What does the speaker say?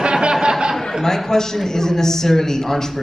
My question isn't necessarily entrepreneurial.